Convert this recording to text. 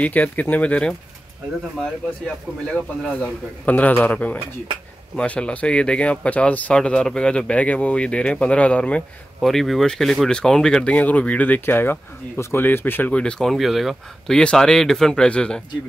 ये कैप कितने में दे रहे हैं? हज़रत हमारे पास ये आपको मिलेगा 15,000 रुपये का। 15,000 रुपये में। जी। माशाल्लाह से। ये देखें आप 50-60 हज़ार रुपये का जो बैग है वो ये दे रहे हैं 15,000 में। और ये व्यूवर्स के लिए कोई डिस्काउंट भी कर देंगे अगर वो वीडियो देख के आएगा, उसको लिए स्पेशल कोई डिस्काउंट भी हो जाएगा। तो ये सारे डिफरेंट प्राइसेस हैं। जी।